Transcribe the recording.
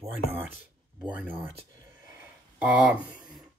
Why not? Why not?